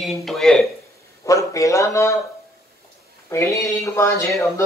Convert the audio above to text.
Into A. પણ પેલી રિંગમાં જે અંદર.